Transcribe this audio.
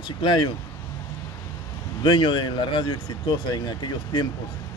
Chiclayo, dueño de la radio Exitosa en aquellos tiempos.